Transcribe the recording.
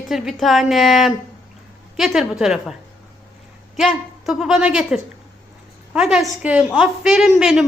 Getir bir tanem. Getir bu tarafa. Gel topu bana getir. Hadi aşkım. Aferin benim.